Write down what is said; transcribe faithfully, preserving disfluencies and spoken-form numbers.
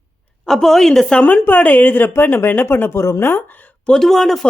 அப்போது இந்த சமன்பாடை எழுதுகிறப்ப நம்ம என்ன பண்ண போகிறோம்னா, பொதுவான.